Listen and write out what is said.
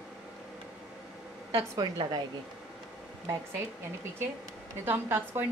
Tux point लगाएंगे back side यानी पीछे, नहीं तो हम टक्स पॉइंट।